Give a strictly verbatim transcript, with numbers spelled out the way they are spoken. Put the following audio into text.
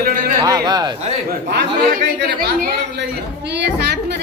हाँ बस। कि ये साथ में।